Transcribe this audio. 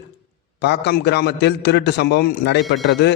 பாக்கம் கிராமத்தில் திருட்டு சம்பவம் நடைபெற்றது.